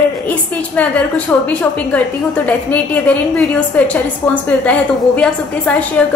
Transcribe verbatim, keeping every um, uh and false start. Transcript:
इस बीच में अगर कुछ और भी शॉपिंग करती हूँ तो डेफिनेटली अगर इन वीडियोस पे अच्छा रिस्पॉन्स मिलता है तो वो भी आप सबके साथ शेयर।